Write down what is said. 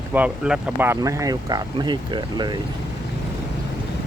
ว่ารัฐบาลไม่ให้โอกาสไม่ให้เกิดเลย